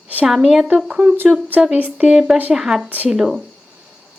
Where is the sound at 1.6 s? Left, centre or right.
Right.